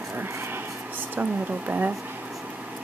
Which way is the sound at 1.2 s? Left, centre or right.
Right.